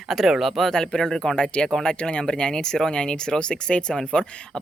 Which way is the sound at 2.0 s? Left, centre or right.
Centre.